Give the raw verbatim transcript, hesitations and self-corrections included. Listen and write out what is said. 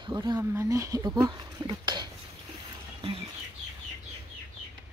오래간만에 요거 이렇게.